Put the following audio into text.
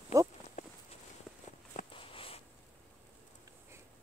Oop.